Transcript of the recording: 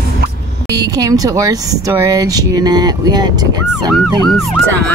We came to our storage unit. We had to get some things done.